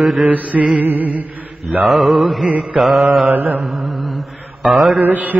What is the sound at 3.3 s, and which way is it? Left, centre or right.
Mantra, right.